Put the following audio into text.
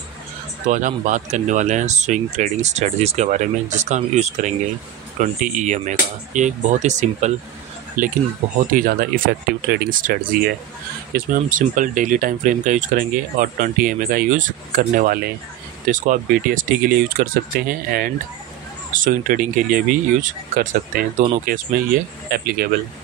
तो आज हम बात करने वाले हैं swing trading strategies के बारे में, जिसका हम यूज़ करेंगे 20 EMA का। ये एक बहुत ही सिंपल लेकिन बहुत ही ज़्यादा effective trading strategy है। इसमें हम simple daily time frame का यूज करेंगे और 20 EMA का यूज़ करने वाले हैं। तो इसको आप BTST के लिए यूज कर सकते हैं and swing trading के लिए भी यूज कर सकते हैं, दोनों केस में ये एप्लीकेबल।